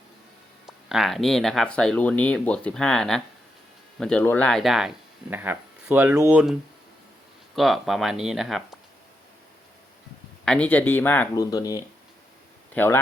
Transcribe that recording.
นี่นะครับ ใส่ rune นี้บวก15นะ มันจะลดไล่ได้นะครับ ส่วน rune ก็ประมาณนี้นะครับ อันนี้จะดีมาก rune ตัวนี้ แถวล่าง